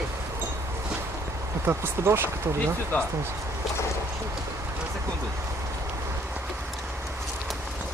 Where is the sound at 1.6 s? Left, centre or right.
Right.